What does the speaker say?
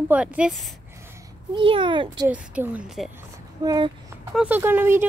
But this, we aren't just doing this. We're also going to be